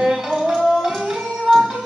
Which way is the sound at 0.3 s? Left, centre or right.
Centre.